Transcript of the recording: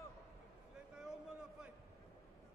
Слетај одма на фајт.